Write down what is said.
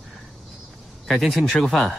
改天请你吃个饭。